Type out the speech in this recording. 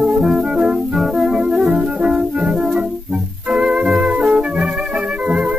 (no speech)